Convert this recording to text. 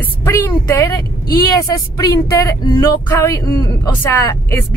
Sprinter y esa Sprinter no cabe, o sea, es